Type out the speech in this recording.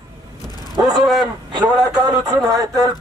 Ուզում եմ շնորհակալություն հայտնել։